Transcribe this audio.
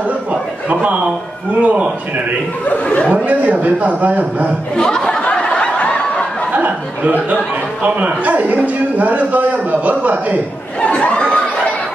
လို့ကွာ မပါဘူးလို့တော့ထင်တယ်လေ ဝမ်းနေရဘယ်ပါသားရမလား အဲ့ဒါဘလို့တော့ကောင်းမလား အဲ့ယုံကြည်ငါတို့သွားရမှာဘောကွာအေး။